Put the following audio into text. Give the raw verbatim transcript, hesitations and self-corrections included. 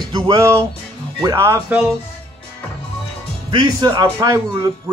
Duell with Oddfellows. Visa, I probably will.